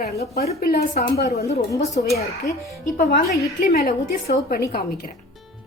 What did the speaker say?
பருப்பில்லா சாம்பார் வந்து ரொம்ப சுவையாக இருக்குது. இப்போ வாங்க இட்லி மேலே ஊற்றி சர்வ் பண்ணி காமிக்கிறேன்.